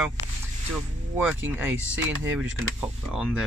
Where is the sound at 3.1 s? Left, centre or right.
Centre.